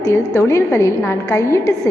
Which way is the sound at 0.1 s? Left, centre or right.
Left.